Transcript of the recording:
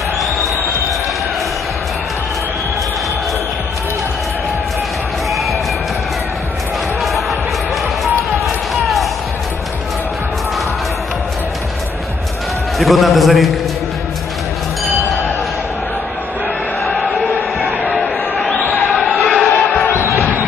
Секунданты за ринг.